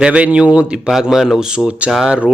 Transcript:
Revenue વિભાગમાં 904. Road.